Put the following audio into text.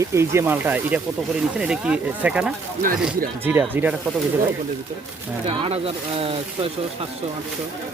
এই যে মালটা, এটা কত করে নিচ্ছেন? এটা কি সেকা না? না, এটা জিরা। জিরা। জিরাটা কত কেজি ভাই? ভিতরে এটা 8600, 700, 800।